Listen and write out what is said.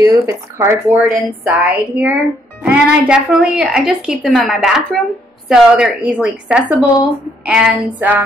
It's cardboard inside here. And I just keep them in my bathroom, so they're easily accessible, and